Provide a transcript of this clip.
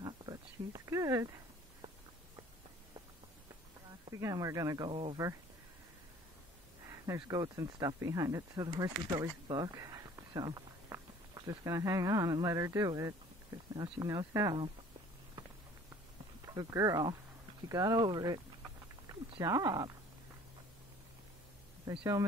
But she's good. Rocks again we're going to go over. There's goats and stuff behind it, so the horses always look. So I'm just going to hang on and let her do it, because now she knows how. Good girl. She got over it. Good job. As I show them.